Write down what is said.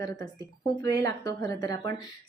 करत असते. खूप वेळ लागतो खरं तर. आपण.